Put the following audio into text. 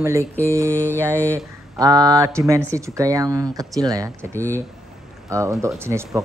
Memiliki ya dimensi juga yang kecil ya. Jadi untuk jenis box.